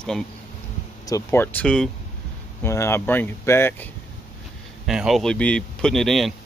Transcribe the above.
Going to part two when I bring it back and hopefully be putting it in.